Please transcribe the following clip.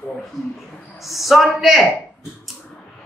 For healing. Sunday.